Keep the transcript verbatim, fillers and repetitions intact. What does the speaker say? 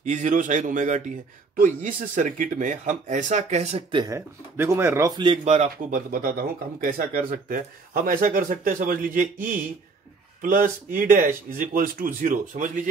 E zero sine omega t है। तो इस सर्किट में हम ऐसा कह सकते हैं, देखो मैं रफली एक बार आपको बताता हूं हम कैसा कर सकते हैं। हम ऐसा कर सकते हैं, समझ लीजिए E plus E dash is equals to zero, समझ लीजिए।